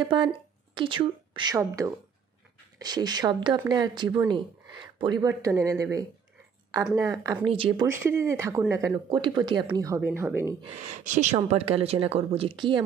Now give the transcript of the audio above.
পান কিছু শব্দ, সেই শব্দ আপনার জীবনে পরিবর্তন এনে দেবে। আপনি যে পরিস্থিতিতে থাকুন না কেন, কোটিপতি আপনি হবেনই। সে সম্পর্কে আলোচনা করব যে কী।